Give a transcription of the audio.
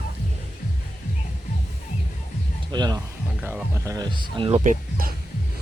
So yan o, maghawak na siya guys. Ang lupit.